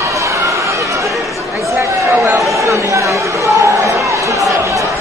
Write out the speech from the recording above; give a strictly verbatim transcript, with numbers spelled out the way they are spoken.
Isaac Crowell to come and help.